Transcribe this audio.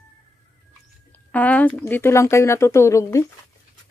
Ah, dito lang kayo natutulog, di?